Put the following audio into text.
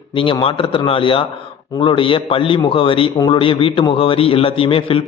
நீங்கள் மாற்றுத்திறனாளியா, உங்களுடைய பள்ளி முகவரி, உங்களுடைய வீட்டு முகவரி எல்லாத்தையுமே ஃபில்.